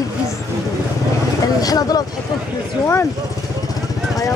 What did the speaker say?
الحين هذول تحطون في التلفزيون.